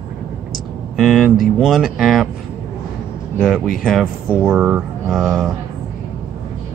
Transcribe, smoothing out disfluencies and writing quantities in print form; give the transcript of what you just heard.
And the one app that we have for